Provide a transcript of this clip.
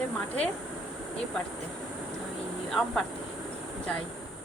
মাঠে পাড়তে, ওই আম পাড়তে যাই।